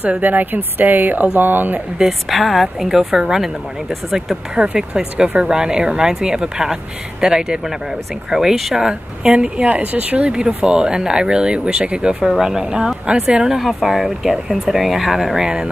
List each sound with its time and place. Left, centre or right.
0.0 s speech: right
2.0 s speech: centre
4.6 s speech: centre
10.3 s speech: centre
13.6 s speech: centre